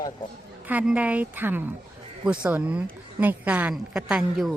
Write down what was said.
ท่านได้ทำกุศลในการกตัญญู